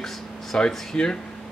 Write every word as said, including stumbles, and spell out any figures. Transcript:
Sides here.